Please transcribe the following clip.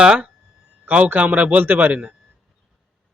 কাউকে আমরা বলতে পারি না।